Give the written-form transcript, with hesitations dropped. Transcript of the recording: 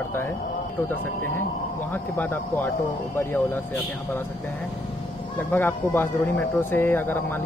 पड़ता है, तो उतर सकते हैं। वहाँ के बाद आपको ऑटो, उबर या ओला से आप यहाँ पर आ सकते हैं। लगभग आपको बांसद्रोणी मेट्रो से अगर आप मान